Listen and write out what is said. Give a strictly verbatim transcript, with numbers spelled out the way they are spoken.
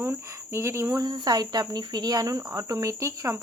নিজের ইমোশন সাইডটা আপনি ফিরিয়ে আনুন, অটোমেটিক।